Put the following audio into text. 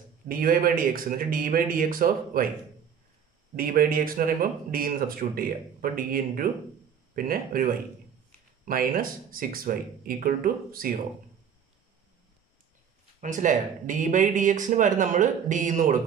D y by d x എന്ന് വെച്ചാൽ d by d x of y. D by d x എന്ന് പറയുമ്പോൾ D എന്ന് substitute ചെയ്യുക. അപ്പോൾ ഡി ഇൻറ്റു പിന്നെ ഒരു y minus six y equal to zero. മനസ്സിലായോ? D by D എക്സിന് പകരം നമ്മൾ ഡി എന്ന് കൊടുക്കും.